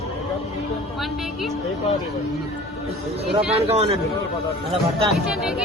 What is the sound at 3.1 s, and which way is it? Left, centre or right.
Speech, centre.